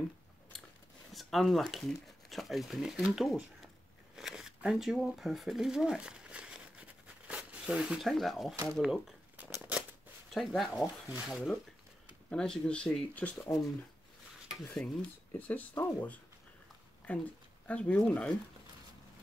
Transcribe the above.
It's unlucky to open it indoors. And you are perfectly right. So we can take that off, have a look. Take that off and have a look. And as you can see, just on the things, it says Star Wars. And as we all know,